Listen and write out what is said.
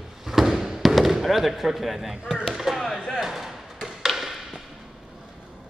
I'd rather crook it, I think. First try, Zach.